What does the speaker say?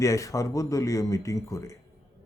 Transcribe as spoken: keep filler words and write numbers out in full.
সর্বদলীয় মিটিং করে।